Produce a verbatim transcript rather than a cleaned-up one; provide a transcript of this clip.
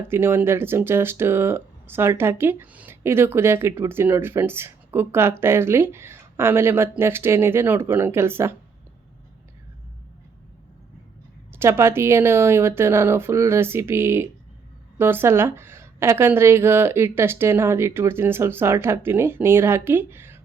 ಹಾಕ್ತೀನಿ. ಒಂದೆರಡು ಚಮಚ ಅಷ್ಟು ಸಾಲ್ಟ್ ಹಾಕಿ ಇದು ಕುದಿಯೋಕೆ ಇಟ್ಬಿಡ್ತೀನಿ ನೋಡಿರಿ ಫ್ರೆಂಡ್ಸ್. ಕುಕ್ ಆಗ್ತಾ ಇರಲಿ. ಆಮೇಲೆ ಮತ್ತು ನೆಕ್ಸ್ಟ್ ಏನಿದೆ ನೋಡ್ಕೊಂಡು ಕೆಲಸ. ಚಪಾತಿ ಏನು ಇವತ್ತು ನಾನು ಫುಲ್ ರೆಸಿಪಿ ತೋರಿಸಲ್ಲ, ಯಾಕಂದರೆ ಈಗ ಹಿಟ್ಟಷ್ಟೇ ನಾನು ಇಟ್ಬಿಡ್ತೀನಿ. ಸ್ವಲ್ಪ ಸಾಲ್ಟ್ ಹಾಕ್ತೀನಿ, ನೀರು ಹಾಕಿ.